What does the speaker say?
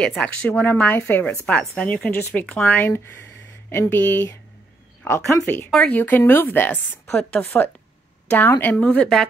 It's actually one of my favorite spots. Then you can just recline and be all comfy. Or you can move this, put the foot down and move it back.